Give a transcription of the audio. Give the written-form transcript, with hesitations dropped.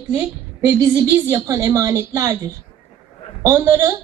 Ve bizi biz yapan emanetlerdir. Onları